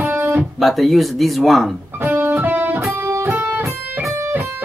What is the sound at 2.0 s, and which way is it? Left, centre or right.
Music, right.